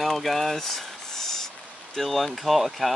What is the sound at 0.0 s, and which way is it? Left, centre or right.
Speech, centre.